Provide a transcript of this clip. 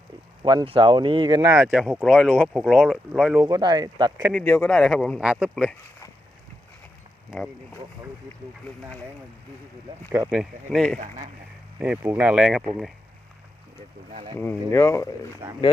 วันเสาร์นี้ก็น่าจะ600โลครับ600โลก็ได้ตัดแค่นิดเดียวก็ได้เลยครับผมหนาตึ๊บเลย ครับ นี่บอกเขาวิธีปลูกหน้าแล้งมันดีที่สุดแล้ว ครับนี่ นี่ สระน้ำเนี่ย นี่ปลูกหน้าแรงครับผมนี่ ปลูกหน้าแล้ง เดี๋ยว